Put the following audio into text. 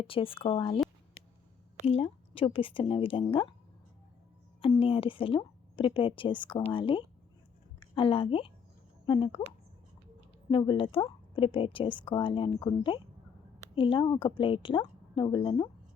చేసుకోవాలి. ఇలా చూపిస్తున్న విధంగా అన్ని అరిసెలు ప్రిపేర్ చేసుకోవాలి. అలాగే మనకు నువ్వులతో ప్రిపేర్ చేసుకోవాలి అనుకుంటే ఇలా ఒక ప్లేట్లో నువ్వులను.